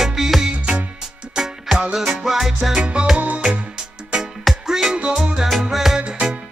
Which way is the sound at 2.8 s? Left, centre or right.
Right.